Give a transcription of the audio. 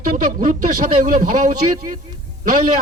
অত্যন্ত গুরুত্বের সাথে এগুলো ভাবা উচিত, নইলে।